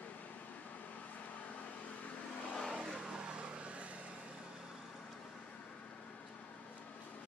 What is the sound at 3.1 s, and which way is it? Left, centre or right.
Vehicle, right.